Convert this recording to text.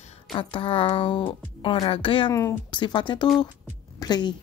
atau olahraga yang sifatnya tuh play.